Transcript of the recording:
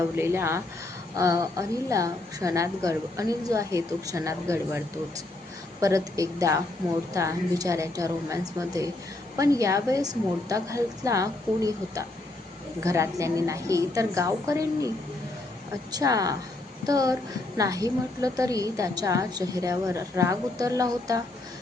लावलेल्या अनिल जो आहे तो क्षणात गडबडतोच. परत एकदा मोडता बिचाऱ्याच्या रोमॅन्समध्ये. पण यावेळेस मोडता घातला कोणी होता? घरातल्यांनी नाही तर गावकऱ्यांनी. अच्छा. तर नाही म्हटलं तरी त्याच्या चेहऱ्यावर राग उतरला होता.